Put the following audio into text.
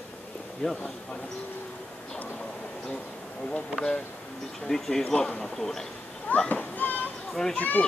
Ovo bude, biće izloženo tu negde. Da. Sledeći put.